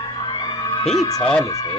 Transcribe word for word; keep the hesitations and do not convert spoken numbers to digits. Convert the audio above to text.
He tall as hell.